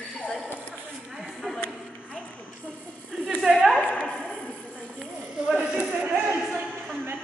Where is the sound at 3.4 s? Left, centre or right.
Centre.